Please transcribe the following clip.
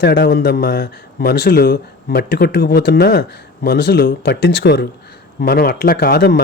తేడా ఉందమ్మా. మనుషులు మట్టి కొట్టుకుపోతున్నా మనుషులు పట్టించుకోరు. మనం అట్లా కాదమ్మా.